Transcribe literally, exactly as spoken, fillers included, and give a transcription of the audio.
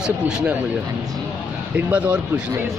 से पूछना है मुझे एक बात और पूछना है।